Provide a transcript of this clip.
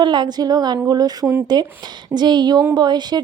লাগছিল গানগুলো শুনতে, যে ইয়ং বয়সের।